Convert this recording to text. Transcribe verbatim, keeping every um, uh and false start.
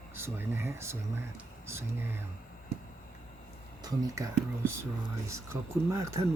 สวยนะฮะ สวยมาก สวยงาม โทมิกะโรลส์รอยซ์ขอบคุณมากท่าน。